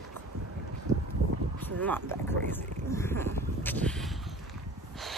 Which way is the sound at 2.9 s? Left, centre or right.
Centre.